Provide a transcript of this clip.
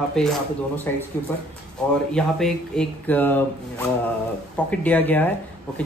यहाँ पे दोनों साइड्स के ऊपर, और यहाँ पे एक पॉकेट दिया गया है, ओके।